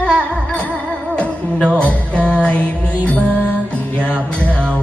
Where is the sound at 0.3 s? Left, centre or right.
Centre.